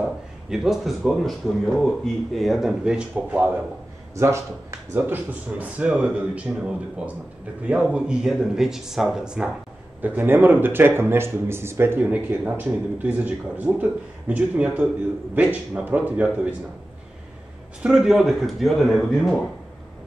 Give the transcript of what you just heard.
Je dosta zgodno što mi je ovo I E1 već poplavelo. Zašto? Zato što su vam sve ove veličine ovde poznate. Dakle, ja ovo I1 već sada znam. Dakle, ne moram da čekam nešto da mi se ispetljaju neke jednačine i da mi to izađe kao rezultat, međutim, ja to već, naprotiv, ja to već znam. Struja diode kad dioda ne vodi nula.